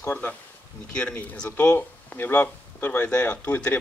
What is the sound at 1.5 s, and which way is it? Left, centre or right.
Speech, left.